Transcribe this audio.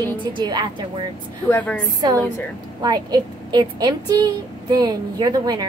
To do afterwards. Whoever's the loser. Like, if it's empty, then you're the winner.